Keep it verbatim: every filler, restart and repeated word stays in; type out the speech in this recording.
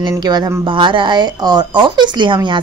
लेने के बाद हम बाहर आए और ऑब्वियसली हम यहाँ।